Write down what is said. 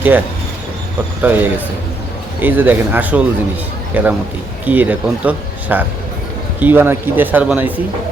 কে কতটা হয়ে গেছে। এই যে দেখেন আসল জিনিস কেরামতি, কি এটা কোন তো সার, কি দিয়ে সার বানাইছি।